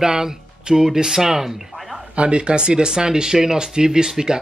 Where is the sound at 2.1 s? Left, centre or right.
Right.